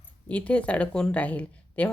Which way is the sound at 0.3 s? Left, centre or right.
Centre.